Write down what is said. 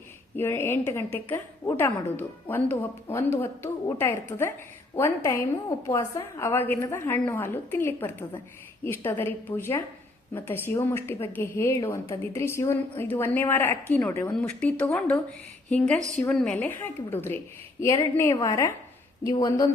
8 ಗಂಟೆಗೆ ಊಟ ಮಾಡೋದು. ಒಂದು ಹೊತ್ತು ಊಟ ಇರ್ತದೆ, ಒಂದು ಟೈಮು ಉಪವಾಸ. ಅವಾಗೇನದ ಹಣ್ಣು ಹಾಲು ತಿನ್ಲಿಕ್ಕೆ ಬರ್ತದೆ. ಇಷ್ಟದ ರೀ ಪೂಜಾ. ಮತ್ತು ಶಿವಮುಷ್ಟಿ ಬಗ್ಗೆ ಹೇಳು ಅಂತಂದಿದ್ರಿ. ಶಿವನ್ ಇದು ಒಂದನೇ ವಾರ ಅಕ್ಕಿ ನೋಡ್ರಿ, ಒಂದು ಮುಷ್ಟಿ ತೊಗೊಂಡು ಹಿಂಗೆ ಶಿವನ ಮೇಲೆ ಹಾಕಿಬಿಡುದ್ರಿ. ಎರಡನೇ ವಾರ ಇವು ಒಂದೊಂದು.